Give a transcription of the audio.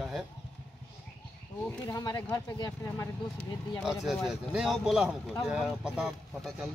है। तो वो फिर हमारे घर पे गया, फिर हमारे दोस्त भेज दिया। अच्छा, नहीं वो बोला हमको पता चल।